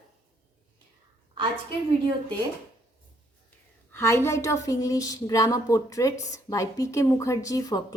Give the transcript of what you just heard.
আজকের ভিডিওতে Highlight of English Grammar Portraits by P.K. Mukherjee for